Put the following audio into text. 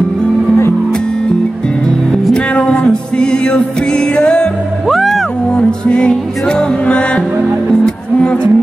And I don't wanna steal your freedom. I don't wanna change your mind.